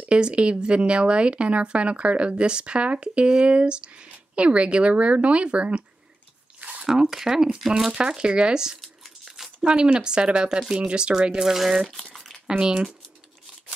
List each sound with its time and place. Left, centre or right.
0.0 s a woman's voice: right
6.6 s a sound: right
6.9 s speech: centre
8.8 s a sound: centre
9.6 s a woman's voice: centre
12.0 s crumpling: centre
12.4 s speech: centre